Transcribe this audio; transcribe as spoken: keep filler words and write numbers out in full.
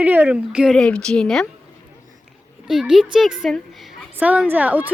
Söylüyorum görevciğini. E, Gideceksin. Salıncağa otur.